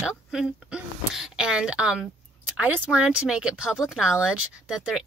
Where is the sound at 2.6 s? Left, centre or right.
Right.